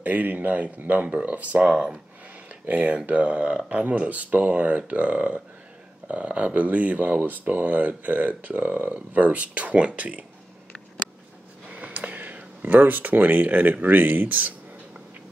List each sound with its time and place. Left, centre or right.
0.0 s speech: right
1.7 s speech: centre
2.6 s speech: right
11.7 s speech: right